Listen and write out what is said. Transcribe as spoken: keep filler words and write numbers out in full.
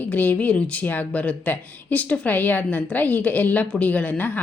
Gravy ರುಚಿಯಾಗಿ ಬರುತ್ತೆ. ಇಷ್ಟು ಫ್ರೈ ಆದ ನಂತರ ಈಗ ಎಲ್ಲ ಪುಡಿಗಳನ್ನು.